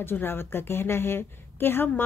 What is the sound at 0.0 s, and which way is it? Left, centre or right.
Speech, left.